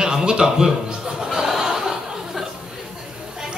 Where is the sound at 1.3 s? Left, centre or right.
Centre.